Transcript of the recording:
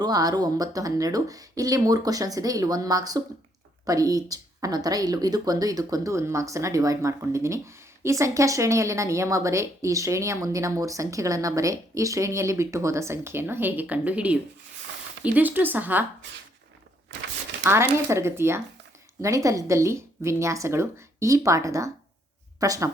6, 9, 12. ಇಲ್ಲಿ ಮೂರು ಕ್ವಶನ್ಸ್ ಇದೆ. ಇಲ್ಲಿ ಒಂದು marks per each ಅನ್ನೋ ಥರ ಇಲ್ಲಿ ಇದಕ್ಕೊಂದು ಇದಕ್ಕೊಂದು ಒಂದು ಮಾರ್ಕ್ಸನ್ನು ಡಿವೈಡ್ ಮಾಡ್ಕೊಂಡಿದ್ದೀನಿ. ಈ ಸಂಖ್ಯಾ ಶ್ರೇಣಿಯಲ್ಲಿನ ನಿಯಮ ಬರೆ, ಈ ಶ್ರೇಣಿಯ ಮುಂದಿನ ಮೂರು ಸಂಖ್ಯೆಗಳನ್ನು ಬರೆ, ಈ ಶ್ರೇಣಿಯಲ್ಲಿ ಬಿಟ್ಟು ಹೋದ ಸಂಖ್ಯೆಯನ್ನು ಹೇಗೆ ಕಂಡು ಹಿಡಿಯುವೆ. ಇದಿಷ್ಟು ಸಹ ಆರನೇ ತರಗತಿಯ ಗಣಿತದಲ್ಲಿ ವಿನ್ಯಾಸಗಳು ಈ ಪಾಠದ ಪ್ರಶ್ನೆ.